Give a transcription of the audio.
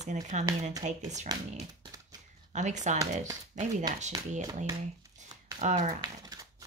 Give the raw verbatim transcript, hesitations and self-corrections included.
Going to come in and take this from you. I'm excited. Maybe that should be it, Leo. All right.